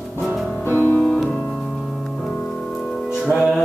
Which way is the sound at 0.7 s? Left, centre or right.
Left.